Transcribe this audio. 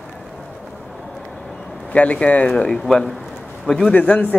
क्या लिखा है इकबाल? वजूद ज़न से।